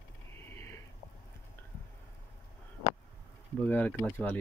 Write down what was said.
बगैर क्लच वाली।